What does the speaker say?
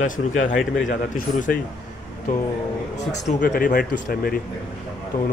शुरू किया, हाइट मेरी ज़्यादा थी शुरू से ही, तो 6'2 के करीब हाइट थी उस टाइम मेरी। तो।